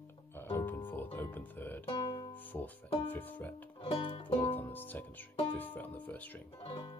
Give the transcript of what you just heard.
Open fourth, open third, fourth fret and fifth fret, fourth on the second string, fifth fret on the first string.